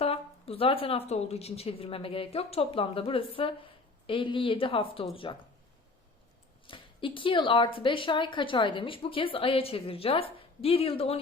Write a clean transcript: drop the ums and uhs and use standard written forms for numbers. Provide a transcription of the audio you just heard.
Bu zaten hafta olduğu için çevirmeme gerek yok. Toplamda burası 57 hafta olacak. 2 yıl artı 5 ay kaç ay demiş. Bu kez aya çevireceğiz. 1 yılda 12